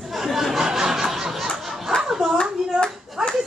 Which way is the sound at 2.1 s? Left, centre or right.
Centre.